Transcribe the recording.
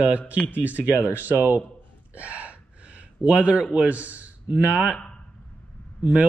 Keep these together. So whether it was not milled